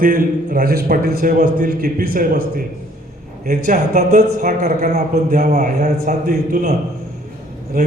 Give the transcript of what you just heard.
असतील, राजेश पाटील साहेब असतील, KP साहेब असतील, यांच्या हातातच हा कारखाना आपण द्यावा ह्या साध्य हेतूनं.